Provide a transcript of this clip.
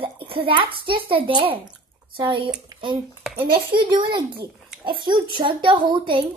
Because that's just a dare. So you and if you do it again, if you chug the whole thing.